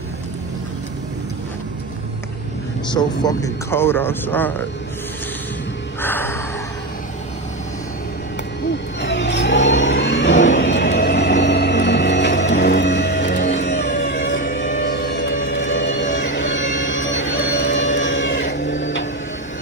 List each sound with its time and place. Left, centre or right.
2.9 s a man's voice: centre
5.9 s music: centre
9.0 s vehicle: left